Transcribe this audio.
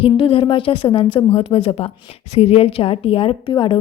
हिंदू धर्माच्या सणांचं महत्त्व जपा. सिरियलच्या TRP वाढवण्यासाठी.